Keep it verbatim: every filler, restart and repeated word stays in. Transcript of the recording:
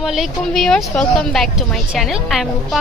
Alaikum viewers, welcome back to my channel. I am Rupa.